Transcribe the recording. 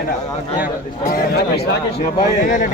మీ అబ్బాయి.